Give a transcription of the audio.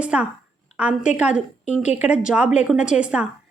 అంతేకాదు ఇంకెక్కడ జాబ్ లేకుండా చేస్తా.